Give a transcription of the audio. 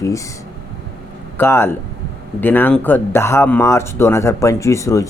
काल दिनांक 10 मार्च 2025 रोजी.